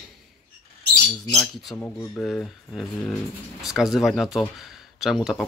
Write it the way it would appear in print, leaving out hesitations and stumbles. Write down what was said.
Znaki, co mogłyby wskazywać na to, czemu ta